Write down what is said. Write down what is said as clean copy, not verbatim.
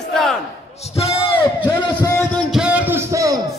Stop genocide in Kurdistan!